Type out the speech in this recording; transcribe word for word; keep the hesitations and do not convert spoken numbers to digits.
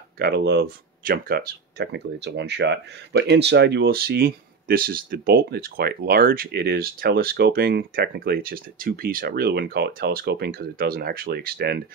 Gotta love jump cuts. Technically, it's a one shot. But inside you will see this is the bolt. It's quite large. It is telescoping. Technically, it's just a two-piece. I really wouldn't call it telescoping because it doesn't actually extend.